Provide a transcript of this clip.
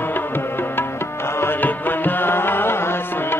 اور بھلا۔